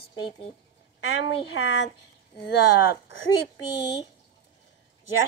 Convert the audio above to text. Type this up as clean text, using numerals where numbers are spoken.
Baby. And we have the creepy